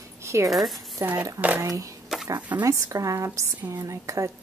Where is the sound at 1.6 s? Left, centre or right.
Right.